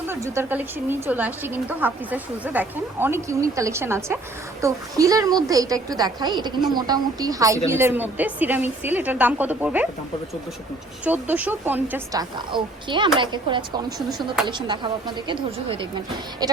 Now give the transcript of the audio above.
সুন্দর জুতার কালেকশন নিয়ে চলে আসছি কিন্তু হাফিজা শুজে। দেখেন অনেক ইউনিক কালেকশন আছে। তো হিলের মধ্যে এটা একটু দেখাই, এটা কিন্তু মোটামুটি হাই হিলের মধ্যে সিরামিক সিল। এটার দাম কত পড়বে? দাম পড়বে 1450। 1450 টাকা। ওকে, আমরা এক এক করে আজকে অনেক সুন্দর সুন্দর কালেকশন দেখাবো আপনাদেরকে, ধৈর্য হয়ে দেখবেন। এটা।